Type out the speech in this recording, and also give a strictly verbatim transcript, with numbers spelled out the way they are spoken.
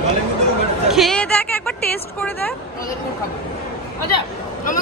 খেয়ে দেখ একবার, টেস্ট করে দেখ। আচ্ছা।